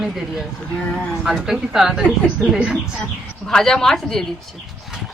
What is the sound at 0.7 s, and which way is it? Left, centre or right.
Speech, centre.